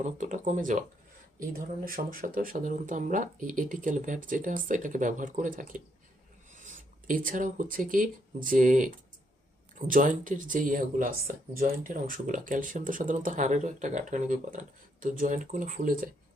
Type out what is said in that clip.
ঘনত্বটা কমে যাওয়া, এই ধরনের সমস্যাতেও সাধারণত আমরা এই এটিক্যাল ভ্যাট যেটা আছে এটাকে ব্যবহার করে থাকি। এছাড়াও হচ্ছে কি যে জয়েন্টের যে ইয়াগুলো আছে, জয়েন্টের অংশগুলো, ক্যালসিয়াম তো সাধারণত হাড়েরও একটা গাঠনিক উপাদান, তো জয়েন্টগুলো ফুলে যায়।